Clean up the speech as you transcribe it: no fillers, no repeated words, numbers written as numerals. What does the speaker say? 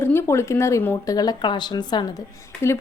എറിഞ്ഞു പൊളിക്കുന്ന റിമോട്ടുകളുടെ കളക്ഷൻസാണിത്. ഇതിൽ.